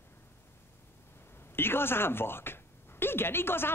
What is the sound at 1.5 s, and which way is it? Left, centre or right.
A woman's voice, left.